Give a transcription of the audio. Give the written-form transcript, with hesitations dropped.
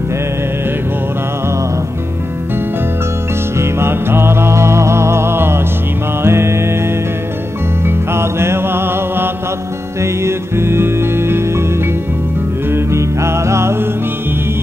てごらん。島から島へ風は渡ってゆく。海から海。